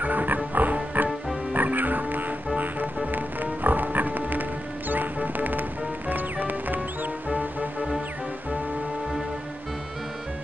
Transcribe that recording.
(no speech)